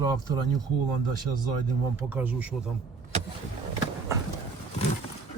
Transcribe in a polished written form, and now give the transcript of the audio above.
Трактора Нью Холланда. Зараз зайдемо, вам покажу, що там.